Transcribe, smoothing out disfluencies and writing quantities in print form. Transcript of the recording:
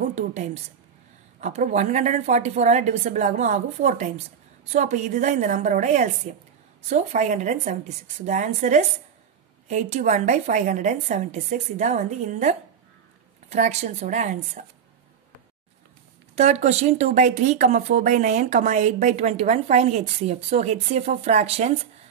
Two times. அப்புறம் 144ஆல் divisible ஆகுமா? ஆகும், four times. So அப்போ இதுதான் இந்த நம்பரோட LCM. So 576. So the answer is 81 by 576. இதான் வந்து இந்த ஃப்ராக்ஷன்ஸோட answer. Third question, 2 by 3, comma 4 by 9, comma 8 by 21, find HCF. So HCF of fractions.